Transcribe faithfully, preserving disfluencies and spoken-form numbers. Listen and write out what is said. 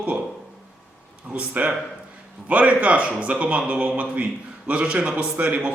Молоко? Густе. Вари кашу, закомандував Матвій, лежачи на постелі, мов.